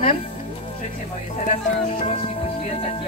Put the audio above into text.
Życie moje teraz i w przyszłości poświęcać.